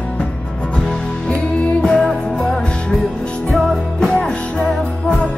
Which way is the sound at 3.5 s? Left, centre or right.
Centre.